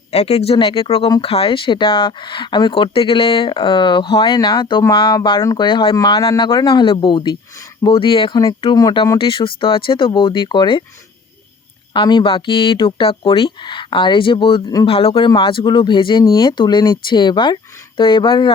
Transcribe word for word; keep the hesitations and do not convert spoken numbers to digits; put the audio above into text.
এক একজন এক এক রকম খায়, সেটা আমি করতে গেলে হয় না, তো মা বারণ করে, হয় মা রান্না করে, না হলে বৌদি। বৌদি এখন একটু মোটামুটি সুস্থ আছে, তো বৌদি করে, আমি বাকি টুকটাক করি। আর এই যে ভালো করে মাছগুলো ভেজে নিয়ে তুলে নিচ্ছে এবার। তো এবার।